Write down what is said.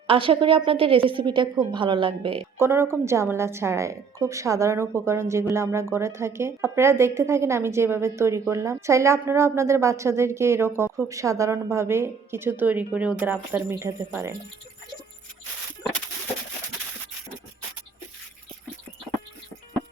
আশা করি আপনাদের রেসিপিটা খুব ভালো লাগবে। কোনো রকম ঝামেলা ছাড়াই খুব সাধারণ উপকরণ যেগুলো আমরা করে থাকি। আপনারা দেখতে থাকেন আমি যেভাবে তৈরি করলাম। চাইলে আপনারা আপনাদের বাচ্চাদেরকে এরকম খুব সাধারণভাবে কিছু তৈরি করে ওদের আবদার মেটাতে পারেন।